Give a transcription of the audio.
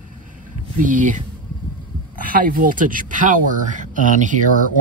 The high voltage power on here,